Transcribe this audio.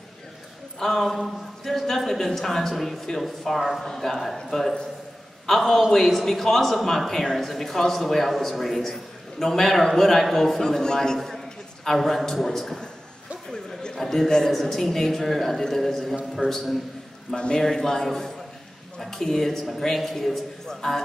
There's definitely been times where you feel far from God, but I've always, because of my parents and because of the way I was raised, no matter what I go through in life, I run towards God. I did that as a teenager. I did that as a young person, my married life, my kids, my grandkids.